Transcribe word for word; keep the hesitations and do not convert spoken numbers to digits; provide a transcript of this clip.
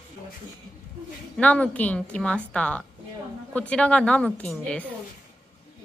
ナムキン来ました。こちらがナムキンです。